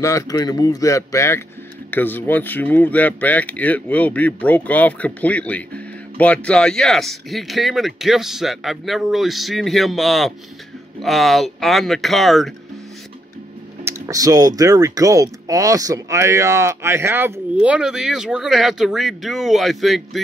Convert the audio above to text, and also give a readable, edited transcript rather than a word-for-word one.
Not going to move that back, because once you move that back, it will be broke off completely. But yes, he came in a gift set. I've never really seen him on the card. So there we go. Awesome. I have one of these. We're going to have to redo, I think,